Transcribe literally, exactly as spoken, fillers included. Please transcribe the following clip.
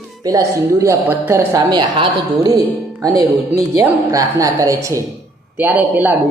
પેલા સિંદુરિયા પથ્થર સામે હાથ જોડી અને રોજની જેમ પ્રાર્થના કરે છે. ત્યારે પેલા.